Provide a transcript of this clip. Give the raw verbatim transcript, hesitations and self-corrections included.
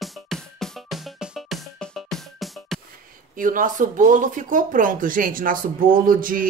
E o nosso bolo ficou pronto, gente. Nosso bolo de